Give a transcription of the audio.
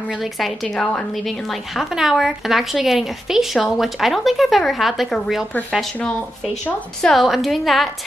I'm really excited to go. I'm leaving in like half an hour. I'm actually getting a facial, which I don't think I've ever had like a real professional facial. So I'm doing that.